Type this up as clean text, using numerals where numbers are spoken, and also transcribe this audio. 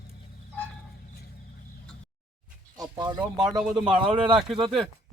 આ પાડો બાડો બધું માળાવડે રાખ્યું તો તે.